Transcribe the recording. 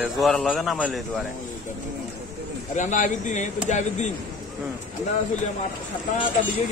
জোয়ার লগে নামাইলে দুয়ারে। আরে আমরা আইবির দিন, তো যাইবির দিন। আমরা আসলে 7টা 8টার দিকে।